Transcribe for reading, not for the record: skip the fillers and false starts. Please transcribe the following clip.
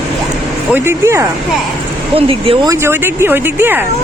ওই দিক দিয়া? হ্যাঁ। কোন দিক দিয়ে? ওই যে ওই দিক দিয়ে, ওই দিক দিয়া।